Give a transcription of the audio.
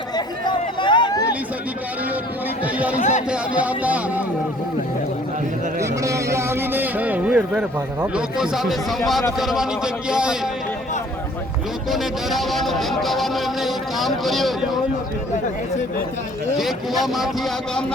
Police અધિકારીઓ પૂરી તૈયારી સાથે આવ્યા હતા. એમણે અહીંયા આવીને લોકો સાથે સંવાદ કરવાની જગ્યાએ લોકોને ડરાવવાનું, ધમકાવવાનું એમણે એ કામ કર્યું. જે કુવામાંથી આ ગામના